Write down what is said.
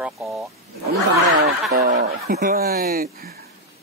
Rokok. Oh, numpang rokok.